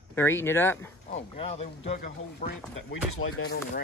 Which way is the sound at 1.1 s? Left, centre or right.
Left.